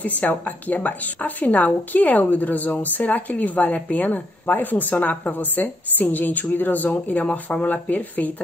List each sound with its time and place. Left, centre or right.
0.0 s a woman's voice: left